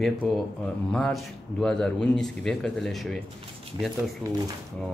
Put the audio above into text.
بیا په مارچ 2019 کې بیا کتلی شوی. بیا تاسو.